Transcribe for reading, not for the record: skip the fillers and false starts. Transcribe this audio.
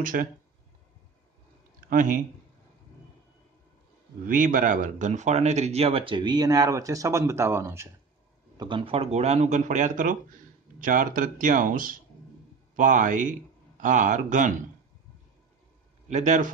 છે. અહીં વી બરાબર ઘનફળ અને ત્રિજ્યા વચ્ચે, વી અને આર વચ્ચે સંબંધ બતાવવાનો છે. તો ઘનફળ, ગોળાનું ઘનફળ યાદ કરો, ચાર તૃતીયાંશ પાઈ આર ઘન. એટલે.